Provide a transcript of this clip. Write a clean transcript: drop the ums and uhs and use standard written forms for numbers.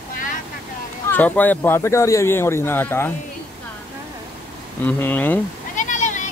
Sopa de pata quedaría bien original acá.